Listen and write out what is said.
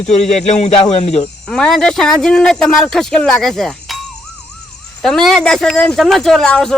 ચોરી જાય એટલે હું જાઉં એમની જોડે. મને તો સણાજીનું ને તમારું ખસકેલું લાગે છે. તમે 10,000 તમને ચોર લાવો છો.